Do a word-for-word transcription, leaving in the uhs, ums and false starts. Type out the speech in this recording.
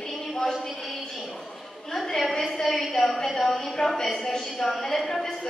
Primii voștri diriginți. Nu trebuie să uităm pe domnii profesori și doamnele profesori.